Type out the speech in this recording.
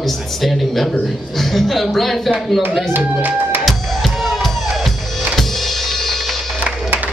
Standing member. Brian Fachman on the bass, everybody.